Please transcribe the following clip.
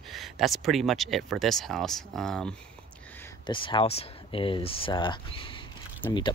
That's pretty much it for this house. This house is, let me